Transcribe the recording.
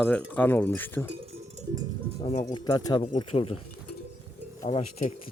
Kan olmuştu. Ama kurtlar tabi kurtuldu. Alaş tek.